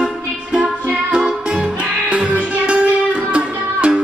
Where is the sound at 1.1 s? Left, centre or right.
Centre.